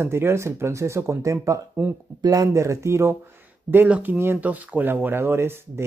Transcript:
Anteriores, el proceso contempla un plan de retiro de los 500 colaboradores de